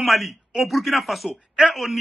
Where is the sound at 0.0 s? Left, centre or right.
Centre.